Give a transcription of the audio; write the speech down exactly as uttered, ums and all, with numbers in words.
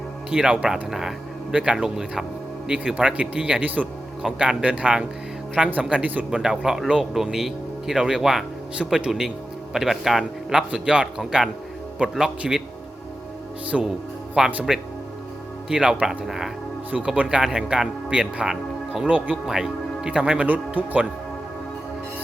ที่เราปรารถนาด้วยการลงมือทำนี่คือภารกิจที่ใหญ่ที่สุดของการเดินทางครั้งสำคัญที่สุดบนดาวเคราะห์โลกดวงนี้ ที่เราเรียกว่า Super Tuning ปฏิบัติการลับสุดยอดของการปลดล็อกชีวิต สู่ความสำเร็จ ที่เราปรารถนา สู่กระบวนการแห่งการเปลี่ยนผ่านของโลกยุคใหม่ ที่ทำให้มนุษย์ทุกคน